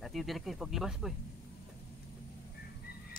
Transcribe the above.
Ati direk kayo paglabas po eh.